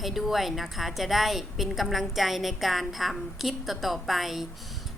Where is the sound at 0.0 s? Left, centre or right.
Centre.